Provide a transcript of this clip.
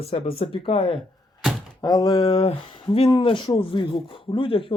Себе запікає. Але він знайшов відгук у людях.